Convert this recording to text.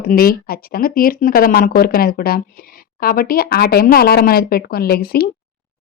ఖచ్చితంగా తీరుతుంది కదా మన కోరిక అనేది కూడా. కాబట్టి ఆ టైంలో అలారం అనేది పెట్టుకొని లెగిసి.